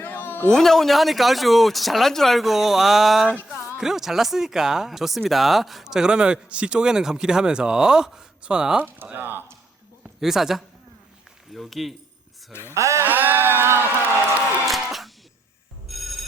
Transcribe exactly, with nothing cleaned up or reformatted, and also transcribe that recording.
오냐 오냐 하니까 아주 잘난 줄 알고. 아, 그래요, 잘났으니까 좋습니다. 자, 그러면 식 쪼개는 감 기대하면서 수환아, 여기서 하자. 여기서요?